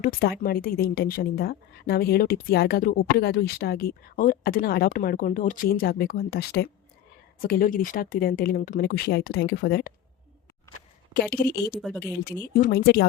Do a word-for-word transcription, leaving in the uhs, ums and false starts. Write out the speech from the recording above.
YouTube start ಮಾಡಿದ್ದೆ ಇದೇ ಇಂಟೆನ್ಷನಿಂದ. ನಾವು ಹೇಳೋ ಟಿಪ್ಸ್ ಯಾರಿಗಾದ್ರೂ ಒಬ್ರಿಗಾದ್ರೂ ಇಷ್ಟ ಆಗಿ ಅವ್ರು ಅದನ್ನು ಅಡಾಪ್ಟ್ ಮಾಡಿಕೊಂಡು ಅವ್ರು ಚೇಂಜ್ ಆಗಬೇಕು ಅಂತ ಅಷ್ಟೇ. ಸೊ ಕೆಲವ್ರಿಗೆ ಇದು ಇಷ್ಟ ಆಗ್ತಿದೆ ಅಂತೇಳಿ ನಂಗೆ ತುಂಬಾ ಖುಷಿ ಆಯಿತು. Thank you for that. Category A people ಬಗ್ಗೆ ಹೇಳ್ತೀನಿ. ಇವ್ರ ಮೈಂಡ್ಸೆಟ್ ಯಾವ.